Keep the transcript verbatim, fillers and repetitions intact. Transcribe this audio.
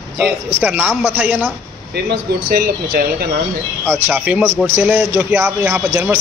जी। उसका नाम बताइए ना। फेमस गोट सेल अपने चैनल का नाम है। अच्छा, फेमस गोट सेल है जो कि आप यहाँ पर जानवर।